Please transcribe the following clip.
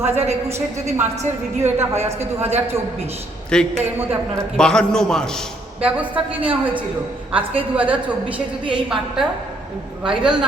2021-এর যদি মার্চের ভিডিও এটা হয়, আজকে 2024। ঠিক। তো এর মধ্যে আপনারা কি 52 মাস ব্যবস্থা কি নেওয়া হয়েছিল? আজকে 2024-এ যদি এই মাঠটা ভাইরাল না।